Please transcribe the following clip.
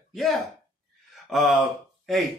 Yeah. Hey,